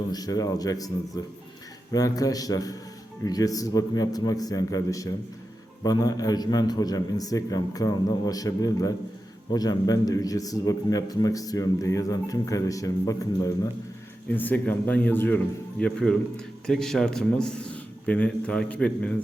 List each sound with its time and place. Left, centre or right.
0.1 s a man's voice: centre